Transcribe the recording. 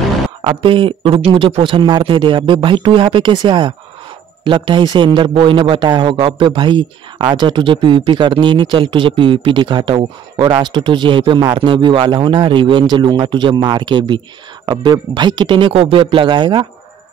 अबे रुक, मुझे पोशन मारने दे। अबे भाई तू यहाँ पे कैसे आया? लगता है इसे एंडर बॉय ने बताया होगा। अबे भाई आजा, तुझे पीवीपी करनी है नहीं, चल तुझे पीवीपी दिखाता हूँ। और आज तो तुझे यहीं पे मारने भी वाला हूँ ना, रिवेंज लूंगा तुझे मार के भी। अबे भाई कितने को वेब लगाएगा?